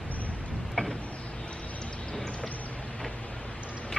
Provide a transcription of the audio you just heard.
(no speech)